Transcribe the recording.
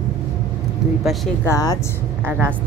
দুই পাশে গাছ আর রাস্তা।